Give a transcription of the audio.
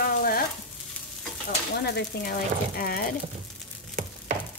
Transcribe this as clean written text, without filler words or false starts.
All up. Oh, one other thing I like to add.